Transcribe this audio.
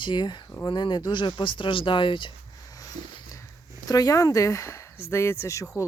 І вони не дуже постраждають. Троянди, здається, що холодно.